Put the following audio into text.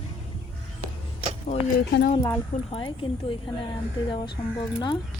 ওই যে ওইখানেও লাল ফুল হয়, কিন্তু ওইখানে আনতে যাওয়া সম্ভব না।